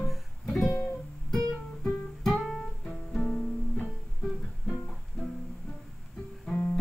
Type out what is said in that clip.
(no speech)